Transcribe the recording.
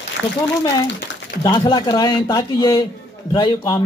स्कूलों में दाखिला कराएं ताकि ये ड्राइव काम।